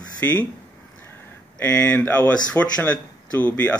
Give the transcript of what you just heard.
Fee. And I was fortunate to be